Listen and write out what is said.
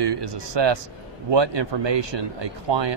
Is assess what information a client